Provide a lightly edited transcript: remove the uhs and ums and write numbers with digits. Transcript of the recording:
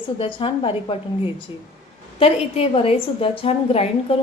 सुद्धा छान बारीक वाटून घ्यायची. तर इथे वरईसुद्धा छान ग्राइंड करून.